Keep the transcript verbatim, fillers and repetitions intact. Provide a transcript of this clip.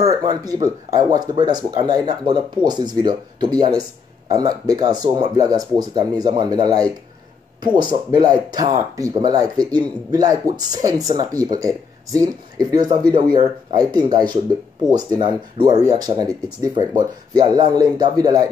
Hurt, man, people. I watch the brother spoke and I'm not gonna post this video, to be honest. I'm not, because so much vloggers post it and me as a man, me not like post up, me like talk people, me like the in, me like put sense in a people head. See, if there's a video where I think I should be posting and do a reaction on it, it's different. But for a long length of video like